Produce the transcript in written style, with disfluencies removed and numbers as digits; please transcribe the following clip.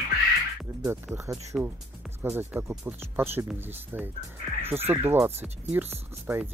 Ребята, хочу сказать, какой подшипник здесь стоит. 620 ИРС стоит.